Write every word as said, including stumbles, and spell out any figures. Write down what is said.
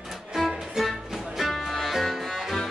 (no speech)